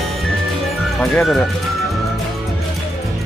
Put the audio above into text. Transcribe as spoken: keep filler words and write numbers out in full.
Akhirnya tuh.